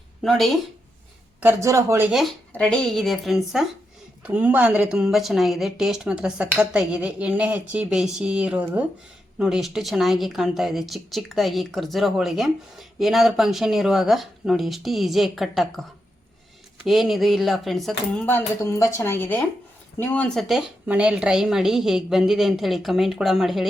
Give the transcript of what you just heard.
ನೋಡಿ, ಖರ್ಜೂರ ಹೋಳಿಗೆ ರೆಡಿ ಆಗಿದೆ ಫ್ರೆಂಡ್ಸ. ತುಂಬ ಅಂದರೆ ತುಂಬ ಚೆನ್ನಾಗಿದೆ. ಟೇಸ್ಟ್ ಮಾತ್ರ ಸಖತ್ತಾಗಿದೆ. ಎಣ್ಣೆ ಹಚ್ಚಿ ಬೇಯಿಸಿ ಇರೋದು ನೋಡಿ, ಎಷ್ಟು ಚೆನ್ನಾಗಿ ಕಾಣ್ತಾ ಇದೆ. ಚಿಕ್ಕ ಚಿಕ್ಕದಾಗಿ ಖರ್ಜೂರ ಹೋಳಿಗೆ. ಏನಾದರೂ ಫಂಕ್ಷನ್ ಇರುವಾಗ ನೋಡಿ, ಎಷ್ಟು ಈಸಿಯಾಗಿ ಕಟ್ಟಾಕ. ಏನಿದು ಇಲ್ಲ ಫ್ರೆಂಡ್ಸ. ತುಂಬ ಅಂದರೆ ತುಂಬ ಚೆನ್ನಾಗಿದೆ. ನೀವು ಒಂದ್ಸತಿ ಮನೆಯಲ್ಲಿ ಟ್ರೈ ಮಾಡಿ, ಹೇಗೆ ಬಂದಿದೆ ಅಂಥೇಳಿ ಕಮೆಂಟ್ ಕೂಡ ಮಾಡಿ ಹೇಳಿ.